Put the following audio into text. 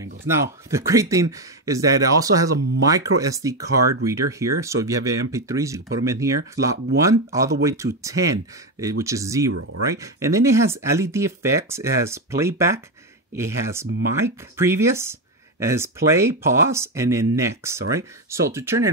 Now, the great thing is that it also has a micro SD card reader here. So if you have MP3s, you can put them in here. Slot 1 all the way to 10, which is 0, all right? And then it has LED effects. It has playback. It has mic, previous, it has play, pause, and then next, all right? So to turn it